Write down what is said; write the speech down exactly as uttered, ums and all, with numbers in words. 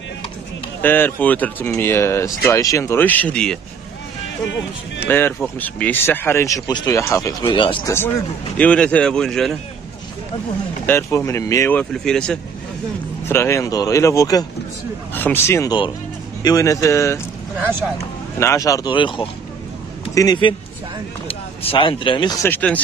ألف وثلاثمية ستة وعشرين دورو. الشهدية ألف وخمسمية. السحرين شربوستو يا حافظ. ايوا تا بونجانه ألف وثمنمية. ايوا في الفراسة ثلاثين دورو. إلى فوكا خمسين دورو. ايوا اثنا عشر دورو. الخوخ تيني فين؟ تسعة دراهم. خصها.